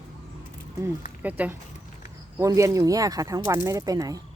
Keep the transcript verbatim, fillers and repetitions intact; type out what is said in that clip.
อืม ก็จะวนเวียนอยู่เนี่ยค่ะ ทั้งวันไม่ได้ไปไหน